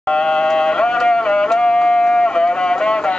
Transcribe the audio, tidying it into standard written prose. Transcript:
La la la la la la la.